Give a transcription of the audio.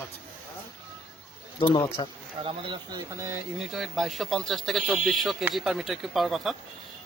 ধন্যবাদ স্যার। আর আমাদের আসলে এখানে ইউনিট ওয়েট 2250 থেকে 2400 KG per metre cube পাওয়ার কথা।